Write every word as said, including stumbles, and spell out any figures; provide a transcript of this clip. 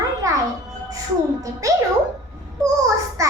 রায় শুনতে পেল পোস্তা।